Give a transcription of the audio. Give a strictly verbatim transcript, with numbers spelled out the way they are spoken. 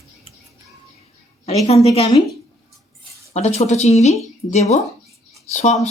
আর এখান থেকে আমি একটা ছোটো চিংড়ি দেব। সব।